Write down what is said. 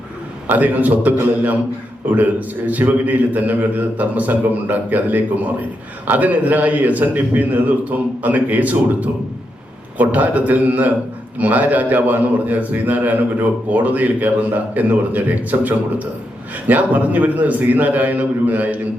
അദ്ദേഹം സ്വത്തുക്കളെല്ലാം ഇവിടെ ശിവഗിരിയിൽ തന്നെ ഒരു ധർമ്മസംഘം ഉണ്ടാക്കി അതിലേക്ക് മാറി. അതിനെതിരായി SNDP നേതൃത്വം അന്ന് കേസ് കൊടുത്തു. കൊട്ടാരത്തിൽ നിന്ന് മഹാരാജാവാന്ന് പറഞ്ഞ ശ്രീനാരായണ ഗുരു കോടതിയിൽ കയറണ്ട എന്ന് പറഞ്ഞൊരു എക്സെപ്ഷൻ കൊടുത്തത്. ഞാൻ പറഞ്ഞു വരുന്നത് ശ്രീനാരായണ ഗുരുവിനായാലും.